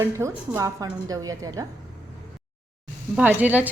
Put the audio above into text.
ठेवून वाफ आणून देऊया त्याला. भाजीला.